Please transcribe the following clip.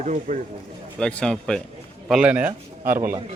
1,30,000. పళ్ళైనాయా? ఆరు పళ్ళ.